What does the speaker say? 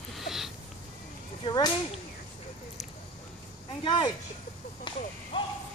If you're ready, engage.